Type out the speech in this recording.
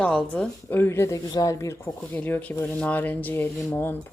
Aldı. Öyle de güzel bir koku geliyor ki böyle narenciye, limon,